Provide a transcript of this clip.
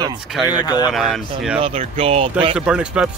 That's kind of going on. Yeah. Another gold. Thanks to Bernick's Pepsi.